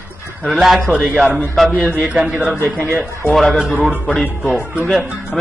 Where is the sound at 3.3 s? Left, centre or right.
Centre.